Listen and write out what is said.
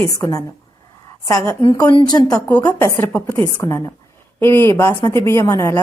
తీసుకున్నాను. ఇంకొంచెం తక్కువగా పెసరపప్పు తీసుకున్నాను. ఇవి బాస్మతి బియ్యం మనం ఎలా